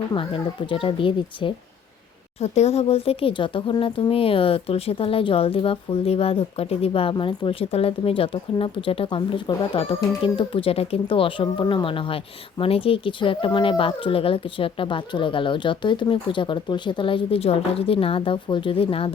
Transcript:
মা কিন্তু পূজাটা দিয়ে দিচ্ছে। সত্যি কথা বলতে কি, যতক্ষণ না তুমি তুলসীতলায় জল দিবা, ফুল দিবা, ধূপকাঠি দিবা, মানে তুলসীতলায় তুমি যতক্ষণ না পূজাটা কমপ্লিট করবা ততক্ষণ কিন্তু পূজাটা কিন্তু অসম্পূর্ণ মনে হয়। মনে কি কিছু একটা মানে বাদ চলে গেল, কিছু একটা বাদ চলে গেল। যতই তুমি পূজা করো, তুলসীতলায় যদি জলটা যদি না দাও, ফুল যদি না